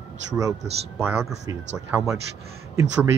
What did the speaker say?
throughout this biography. It's like how much information.